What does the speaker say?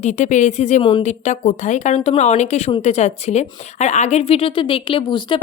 দিতে পেরেছি যে মন্দিরটা কোথায়, কারণ তোমরা অনেকে শুনতে চাচ্ছিলে। আর আগের ভিডিওতে দেখলে বুঝতে।